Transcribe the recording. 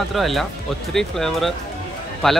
മാത്രമല്ല, ഒത്തിരി ഫ്ലേവർ പല.